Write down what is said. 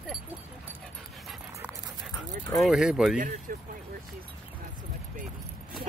Oh, hey, buddy. Get her to a point where she's not so much baby.